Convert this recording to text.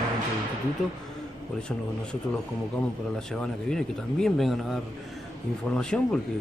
Del instituto, por eso nosotros los convocamos para la semana que viene, que también vengan a dar información, porque